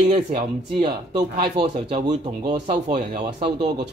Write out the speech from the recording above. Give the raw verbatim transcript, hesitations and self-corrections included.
嘅時候唔知啊，到派貨嘅時候就會同個收貨人又話收多個。